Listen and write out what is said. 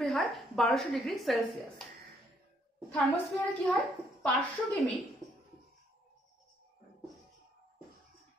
হয় 1200 degree Celsius. থার্মোস্ফিয়ারে কি হয়? 500 কিমি।